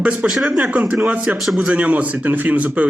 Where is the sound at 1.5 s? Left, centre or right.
Centre.